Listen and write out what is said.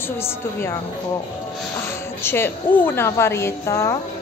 Vestito bianco. C'è una varietà.